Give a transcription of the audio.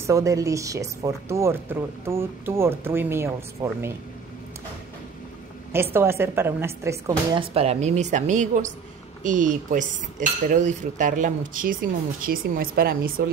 So delicious for two or three meals for me. Esto va a ser para unas tres comidas para mí, mis amigos. Y pues espero disfrutarla muchísimo, muchísimo. Es para mí.